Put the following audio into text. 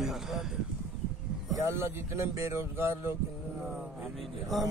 یا اللہ، جتنے بے روزگار لوگ ہیں، آمین۔